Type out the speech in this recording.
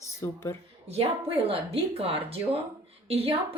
Супер. Я пила бікардіо і я